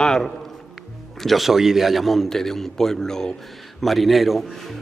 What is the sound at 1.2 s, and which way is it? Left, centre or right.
A man's voice, centre.